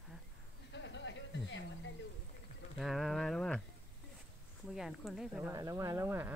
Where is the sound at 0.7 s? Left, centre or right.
Left.